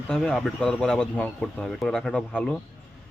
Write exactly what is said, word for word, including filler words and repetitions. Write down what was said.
হবে, আপডেট করার পরে আবার ধোঁয়া করতে হবে, করে রাখাটা ভালো।